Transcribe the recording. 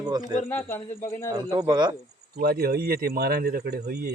बसले. आणि तो बघा. तू आधी हई येते मारांदे तकडे हई.